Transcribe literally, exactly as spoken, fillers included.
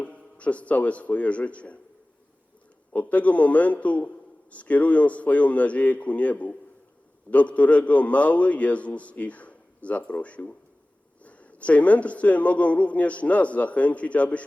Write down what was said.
Przez całe swoje życie. Od tego momentu skierują swoją nadzieję ku niebu, do którego mały Jezus ich zaprosił. Trzej mędrcy mogą również nas zachęcić, abyśmy